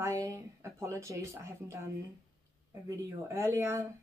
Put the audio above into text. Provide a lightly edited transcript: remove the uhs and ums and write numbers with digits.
My apologies, I haven't done a video earlier.